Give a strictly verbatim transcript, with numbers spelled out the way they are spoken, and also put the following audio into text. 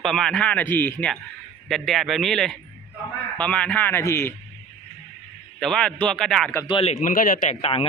ประมาณ ห้า นาทีเนี่ย แดดๆแบบนี้เลย ประมาณ ห้า นาที แต่ว่าตัวกระดาษกับตัวเหล็กมันก็จะแตกต่างกัน